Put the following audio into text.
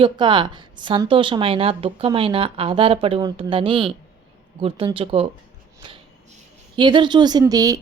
యొక్క సంతోషమైన దుఃఖమైన ఆధారపడి ఉంటుందని గుర్తుంచుకో. ఎదురు చూసింది.